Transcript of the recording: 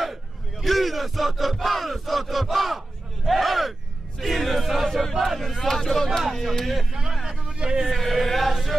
Qui ne saute pas, ne saute pas. Hey! Qui ne saute pas, ne saute pas.